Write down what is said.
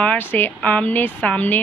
से आमने सामने।